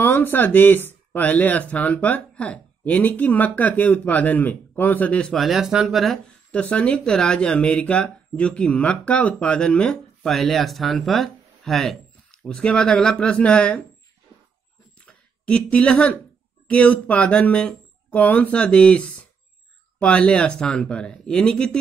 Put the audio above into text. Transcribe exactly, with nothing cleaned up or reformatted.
कौन सा देश पहले स्थान पर है, यानी कि मक्का के उत्पादन में कौन सा देश पहले स्थान पर है? तो संयुक्त राज्य अमेरिका, जो कि मक्का उत्पादन में पहले स्थान पर है। उसके बाद अगला प्रश्न है कि तिलहन के उत्पादन में कौन सा देश पहले स्थान पर है, यानी कि।